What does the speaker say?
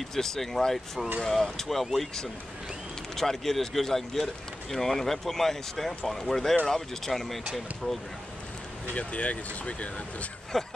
Keep this thing right for 12 weeks and try to get it as good as I can get it. You know, and if I put my stamp on it, where there, I was just trying to maintain the program. You got the Aggies this weekend.